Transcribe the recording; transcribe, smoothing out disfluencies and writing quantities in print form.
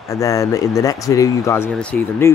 And then in the next video, you guys are going to see the new